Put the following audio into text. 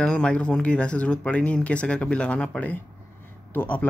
Microphone की वैसे ज़रूरत पड़े नहीं, इनकेस अगर कभी लगाना पड़े तो आप।